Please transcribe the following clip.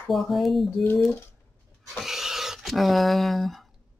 Aquarelle de...